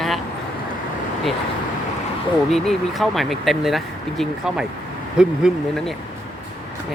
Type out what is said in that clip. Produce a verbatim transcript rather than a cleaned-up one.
ฮะ นี่ โอ้โหมีนี่มีเข้าใหม่มาอีกเต็มเลยนะ จริงๆ เข้าใหม่หึมหึมเลยนะเนี่ย